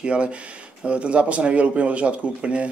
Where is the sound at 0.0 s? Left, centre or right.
Right.